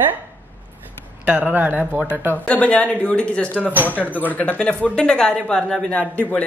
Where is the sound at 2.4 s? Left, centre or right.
Left.